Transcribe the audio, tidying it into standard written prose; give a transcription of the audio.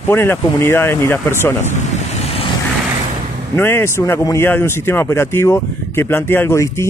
Ponen las comunidades ni las personas. No es una comunidad de un sistema operativo que plantea algo distinto.